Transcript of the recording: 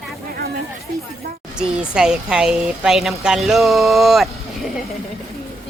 ไม่เอาไหม40 บาท จีใส่ไข่ไปนำกันโลด